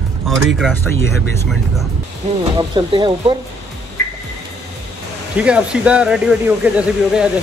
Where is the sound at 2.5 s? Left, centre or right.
Centre.